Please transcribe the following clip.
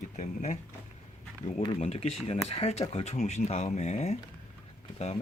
때문에 요거를 먼저 끼시기 전에 살짝 걸쳐 놓으신 다음에 그 다음에.